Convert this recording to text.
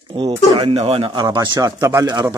وفي عندنا هون أربشات، طبعا.